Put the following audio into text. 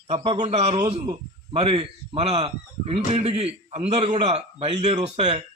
తప్పకుండా ఆ రోజు మరి మన ఇంటింటికి అందరు కూడా బయలుదేరి వస్తే.